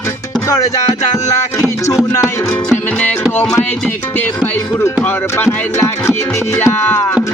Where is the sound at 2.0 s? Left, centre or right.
Left.